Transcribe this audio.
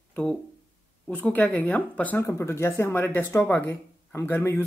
तो उसको क्या कहेंगे हम? Personal computer. जैसे हमारे डेस्कटॉप आ गए, हम घर में यूज।